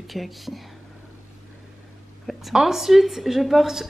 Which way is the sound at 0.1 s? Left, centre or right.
Centre.